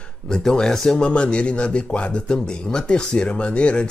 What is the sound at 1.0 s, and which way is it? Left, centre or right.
Speech, left.